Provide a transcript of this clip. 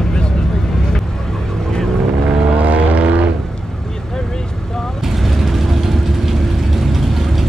(no speech)